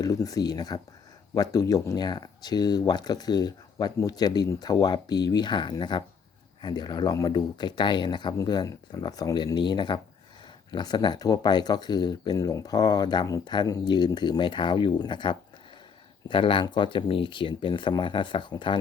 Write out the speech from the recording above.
รุ่น 4 นะครับ วัดตุยงเนี่ยชื่อวัดก็คือวัดมุจลินทวาปีวิหารนะครับ เดี๋ยวเราลองมาดูใกล้ๆนะครับเพื่อนๆสำหรับ2เหรียญนี้นะครับ ลักษณะทั่วไปก็คือเป็นหลวงพ่อดำท่านยืนถือไม้เท้าอยู่นะครับ ด้านล่างก็จะมีเขียนเป็นสมณศักดิ์ของท่าน